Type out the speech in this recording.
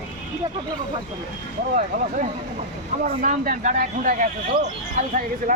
বড় ভাই ভালো আছেন? আমার নাম দেন, বেটা 1 ঘন্টা গেছে তো খালি খাই গেছিলাম।